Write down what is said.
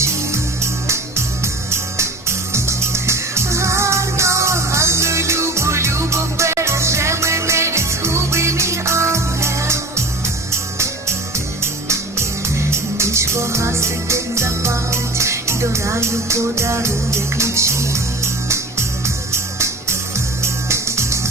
Гарно, гарно, любо, любо береже мене від згуби мій ангел. Ніч погасить, день запалить і до раю подарує ключі.